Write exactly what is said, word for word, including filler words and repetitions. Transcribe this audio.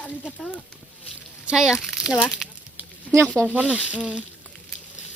ใช่เหรอไหนวะ เนี่ยฟองฟอนเลย อืม